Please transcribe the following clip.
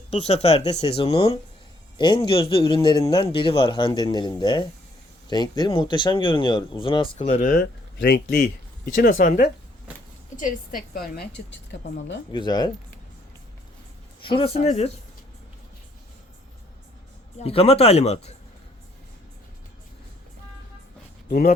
Bu sefer de sezonun en gözde ürünlerinden biri var Hande'nin elinde. Renkleri muhteşem görünüyor. Uzun askıları renkli. İçi nasıl Hande? İçerisi tek bölme, çıt çıt kapamalı. Güzel. Şurası nedir? Yıkama talimatı. Do not.